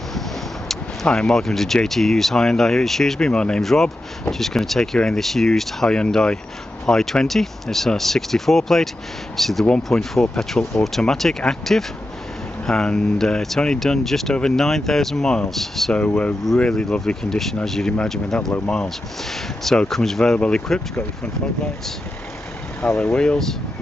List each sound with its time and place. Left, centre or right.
1.0 s speech: centre
3.3 s speech: centre
15.9 s speech: left; by 18.5 s centre
19.6 s speech: centre
22.8 s speech: centre